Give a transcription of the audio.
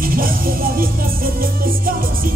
Las delgaditas en el pescado.